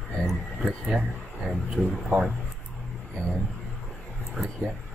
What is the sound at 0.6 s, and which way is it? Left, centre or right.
Speech, centre.